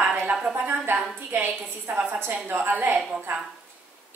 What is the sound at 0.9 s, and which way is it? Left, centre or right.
A woman's voice, right.